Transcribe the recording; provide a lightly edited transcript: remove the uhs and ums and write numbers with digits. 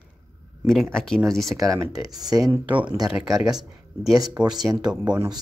Miren, aquí nos dice claramente centro de recargas 10% bonus.